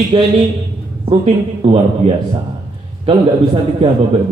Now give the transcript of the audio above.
Tiga ini rutin luar biasa. Kalau nggak bisa tiga, Bapak Ibu.